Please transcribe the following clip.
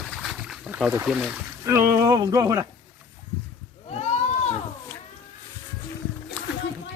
ปลาขาวตะเพียนเลย โอ้ ผมด้วยพุ่นน่ะ